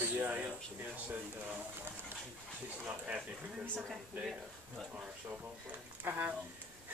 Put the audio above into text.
Yeah, Ann said she's not happy because we're out of data on our cell phone plan. Uh-huh.